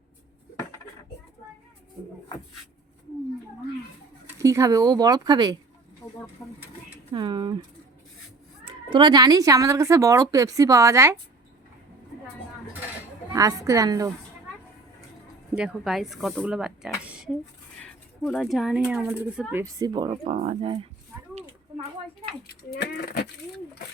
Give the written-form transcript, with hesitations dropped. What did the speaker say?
কি খাবে ও? বরফ খাবে। হুম। তোরা জানিস আমাদের কাছে বরফ পেপসি পাওয়া যায়? আজকে জানলো। দেখো গাইস, কতগুলো বাচ্চা আসছে, ওরা জানে আমাদের কাছে পেপসি বরফ পাওয়া যায়।